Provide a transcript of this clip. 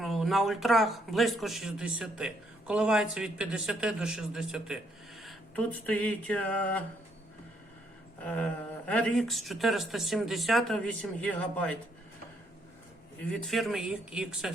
На ультрах близько 60. Коливається від 50 до 60. Тут стоїть RX 470 8 ГБ від фірми XS.